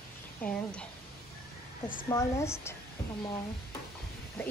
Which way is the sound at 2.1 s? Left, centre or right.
Centre.